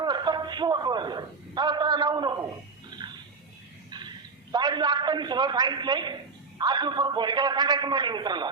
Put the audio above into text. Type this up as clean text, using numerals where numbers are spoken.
टप्पू वाटू, तळतळ लावू नको. साहेब, आता मी सगळं सांगितलंय. आज परत घोडक्याला सांगायचं माझ्या मित्राला.